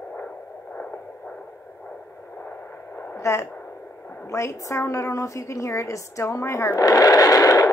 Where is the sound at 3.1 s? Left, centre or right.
Left.